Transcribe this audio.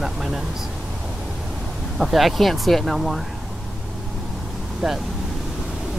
Up my nose. Okay, I can't see it no more. That.